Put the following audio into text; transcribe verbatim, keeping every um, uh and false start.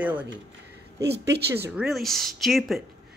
These bitches are really stupid.